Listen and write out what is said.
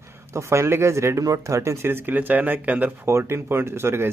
तो finally guys Redmi Note 13 series के लिए चाइना के अंदर 14 point sorry guys.